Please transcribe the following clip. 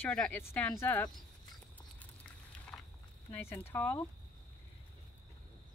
Sure that it stands up nice and tall.